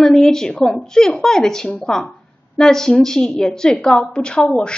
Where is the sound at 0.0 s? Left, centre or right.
Centre.